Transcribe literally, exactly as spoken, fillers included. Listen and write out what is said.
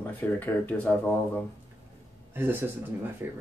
My favorite characters out of all of them. His assistant's my favorite.